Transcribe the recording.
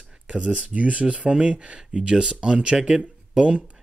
because it's useless for me. You just uncheck it, boom.